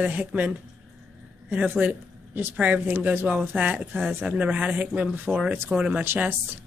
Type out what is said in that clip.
The Hickman, and hopefully just pray everything goes well with that, because I've never had a Hickman before. It's going in my chest.